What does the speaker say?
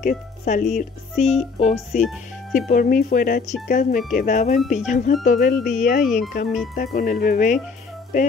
Que salir sí o sí. Si por mí fuera, chicas, me quedaba en pijama todo el día y en camita con el bebé.